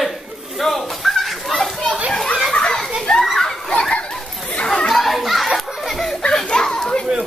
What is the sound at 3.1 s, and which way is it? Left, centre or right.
Children playing, left.